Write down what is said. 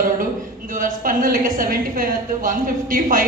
ಬರೋಡು. ಒಂದು ಪನ್ನ ಲೆಕ್ಕ 75 ಆತು, 155.